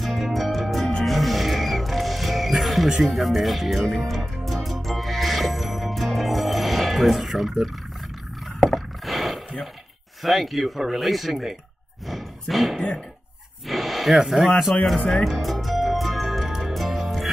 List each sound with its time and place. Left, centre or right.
0.0 s music: centre
3.1 s speech: centre
4.6 s music: centre
8.5 s a sound: centre
10.2 s speech: centre
15.2 s music: centre